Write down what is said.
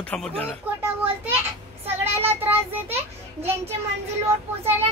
थांबत जाणार. खूप खोटं बोलते, सगळ्याला त्रास देते, ज्यांच्या मंजिलवर पोचायला.